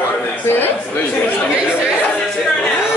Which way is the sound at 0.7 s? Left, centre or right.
Left.